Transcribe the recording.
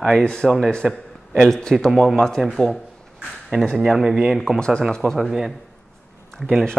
Ahí es donde él sí tomó más tiempo en enseñarme bien cómo se hacen las cosas bien aquí en el shop.